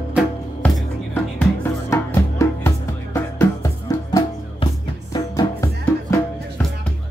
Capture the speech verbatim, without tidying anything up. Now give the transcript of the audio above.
Because, you know, he makes sword bars. One of his is like ten thousand dollars.